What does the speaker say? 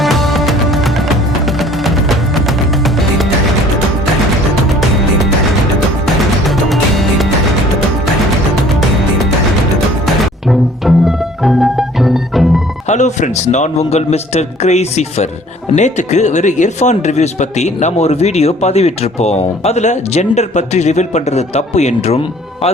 Hello friends, நான் உங்கள் mister கிரேசிஃபர். நேத்துக்கு வெறும் இர்ஃபான் ரிவ்யூஸ் பத்தி நாம் ஒரு வீடியோ பதிவிட்டிருப்போம். அதுல ஜெண்டர் பற்றி ரிவீல் பண்றது தப்பு என்றும்